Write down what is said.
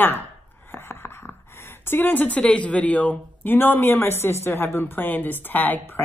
Now, to get into today's video, you know me and my sister have been playing this tag prank.